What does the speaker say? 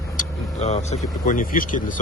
Всякі прикольні фішки для.